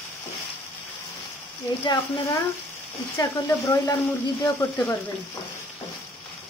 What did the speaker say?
এইটা আপনারা ইচ্ছা করলে ব্রয়লার মুরগি দিয়েও করতে পারবেন।